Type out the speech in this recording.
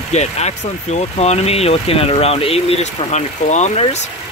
You get excellent fuel economy. You're looking at around 8 liters per 100 kilometers.